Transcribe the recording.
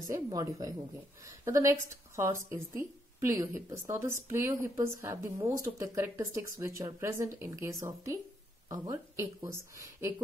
से modify हो गए। Now the next horse is the Pliohippus. Now this Pliohippus have the most of the characteristics which are present in case of the our Equus.